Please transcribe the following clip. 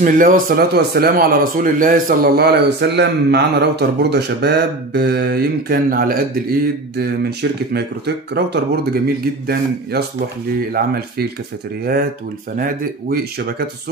بسم الله والصلاة والسلام على رسول الله صلى الله عليه وسلم. معانا router board يا شباب، يمكن على قد الايد، من شركة مايكروتك. router board جميل جدا، يصلح للعمل في الكافيتريات والفنادق والشبكات.